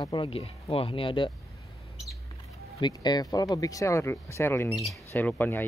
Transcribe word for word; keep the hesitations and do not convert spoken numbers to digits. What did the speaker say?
Apa lagi ya? Wah, ini ada Big Apple apa Big Seller, Seller ini. Saya lupa nih.